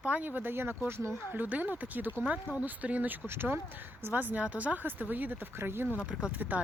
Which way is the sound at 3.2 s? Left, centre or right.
Right.